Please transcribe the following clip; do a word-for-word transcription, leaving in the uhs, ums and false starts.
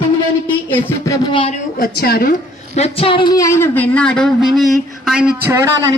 లోనికి యేసు ప్రభు వారు వచ్చారు. వచ్చారని ఆయన విన్నాడు. విని ఆయన చూడాలని.